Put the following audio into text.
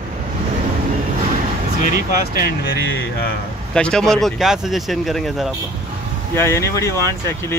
It's very fast and very customer को क्या suggestion करेंगे सर आप? Yeah, anybody wants actually.